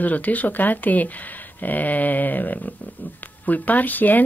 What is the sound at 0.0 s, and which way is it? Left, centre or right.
Speech, left.